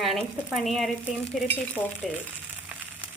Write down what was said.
அனைத்து பணியாரத்தையும் திருப்பி போட்டு.